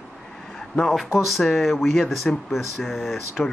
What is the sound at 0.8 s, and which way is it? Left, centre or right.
Speech, centre.